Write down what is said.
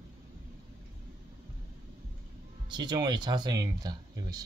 지종의 자성입니다. 이것이.